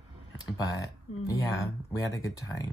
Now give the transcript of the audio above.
But yeah, we had a good time.